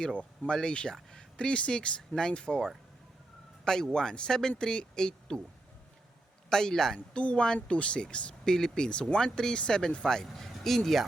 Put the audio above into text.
Malaysia 3694, Taiwan 7382, Thailand 2126, Philippines 1375, India.